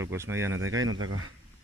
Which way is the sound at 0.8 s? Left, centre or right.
Right.